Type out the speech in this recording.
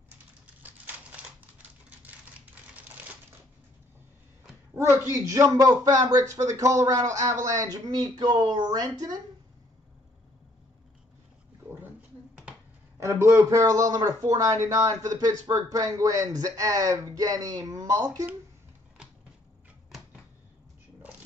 Rookie Jumbo Fabrics for the Colorado Avalanche, Mikko Rantanen. And a blue parallel number 499 for the Pittsburgh Penguins, Evgeny Malkin.